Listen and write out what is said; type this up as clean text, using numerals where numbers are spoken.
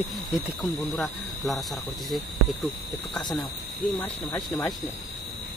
এই দেখুন বন্ধুরা, লড়াচড়া করতেছে। একটু একটু কাছে নাও। এই মারিস না, মারিস না, মারিস না।